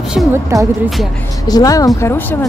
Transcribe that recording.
В общем, вот так, друзья. Желаю вам хорошего